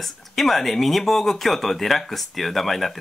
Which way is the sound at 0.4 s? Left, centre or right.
Centre.